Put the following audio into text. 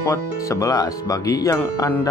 Pot 11. Bagi yang Anda